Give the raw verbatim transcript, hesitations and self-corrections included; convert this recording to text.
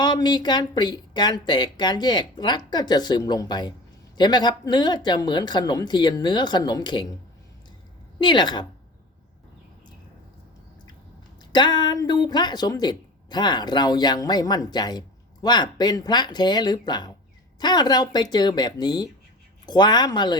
มีการปริการแตกการแยกรักก็จะซึมลงไป เห็นไหมครับ เนื้อจะเหมือนขนมเทียนเนื้อขนมเข่ง นี่แหละครับ การดูพระสมเด็จถ้าเรายังไม่มั่นใจว่าเป็นพระแท้หรือเปล่า ถ้าเราไปเจอแบบนี้ คว้ามาเลย